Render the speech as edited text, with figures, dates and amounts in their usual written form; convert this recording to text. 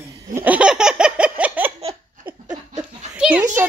He should.